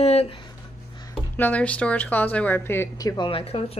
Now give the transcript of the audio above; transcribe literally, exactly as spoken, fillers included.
Another storage closet where I keep all my coats.